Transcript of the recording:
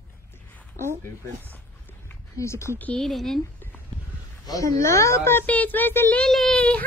Oh. Stupid. There's a cute kitten. Hello, puppies. Where's the Lily?